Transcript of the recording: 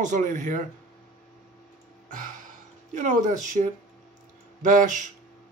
Console in here. You know that shit. Bash.